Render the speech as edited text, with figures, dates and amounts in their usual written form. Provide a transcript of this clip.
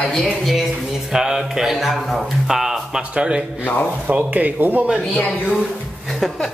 Ayer, yes, miss. Okay. Right now, no. Ah, más tarde. No. Ok, un momento. Me and you.